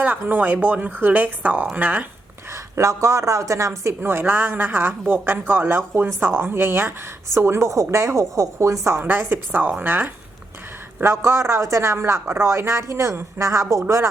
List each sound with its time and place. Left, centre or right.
0.0 s a woman's voice: right
2.7 s a woman's voice: right
11.0 s speech: right